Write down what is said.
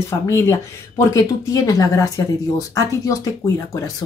Familia, porque tú tienes la gracia de Dios. A ti Dios te cuida, corazón.